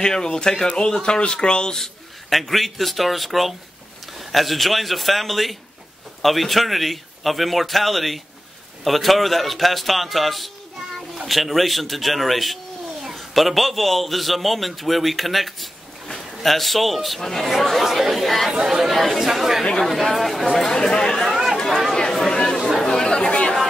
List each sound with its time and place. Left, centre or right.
0.0 s speech: centre
1.8 s a man's voice: centre
18.5 s speech: centre
18.9 s a man's voice: centre
19.2 s speech: centre
19.8 s a man's voice: centre
20.5 s speech: centre
21.3 s chatter: centre
21.9 s chatter: centre
22.6 s chatter: centre
22.8 s chatter: centre